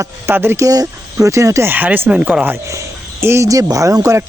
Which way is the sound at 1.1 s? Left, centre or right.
Right.